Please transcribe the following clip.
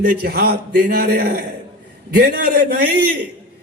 हात देणारे आहेत, घेणारे नाही.